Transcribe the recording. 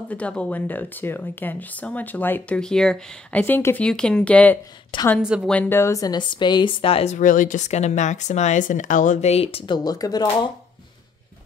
The double window too. Again, just so much light through here. I think if you can get tons of windows in a space, that is really just going to maximize and elevate the look of it all.